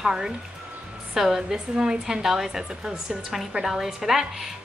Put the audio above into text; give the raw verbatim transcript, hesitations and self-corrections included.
Hard. So this is only ten dollars as opposed to the twenty-four dollars for that.